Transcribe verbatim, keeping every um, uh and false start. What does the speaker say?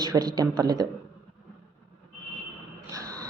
Temple ಇದು.